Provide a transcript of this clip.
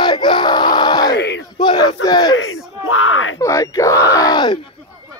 My God! What is this? Why? My God!